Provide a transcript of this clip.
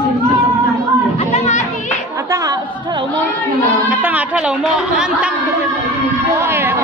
Atanga ṭha lo maw? Atanga ṭha lo maw? An tam tuk.